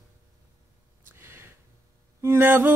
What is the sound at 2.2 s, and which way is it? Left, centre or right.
Speech, right.